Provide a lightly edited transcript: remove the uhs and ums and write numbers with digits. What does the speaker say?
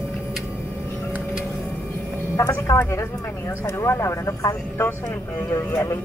Damas y caballeros, bienvenidos a Aruba, la hora local 12 del mediodía.